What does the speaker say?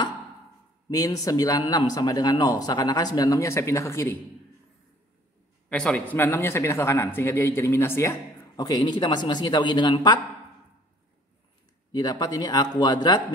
Min 96 sama dengan 0. Seakan-akan 96-nya saya pindah ke kiri. Sorry, 96-nya saya pindah ke kanan, sehingga dia jadi minus ya. Oke, ini kita masing-masing kita bagi dengan 4. Didapat ini A kuadrat.